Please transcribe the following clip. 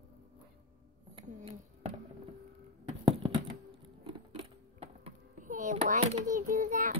Hey, why did you do that?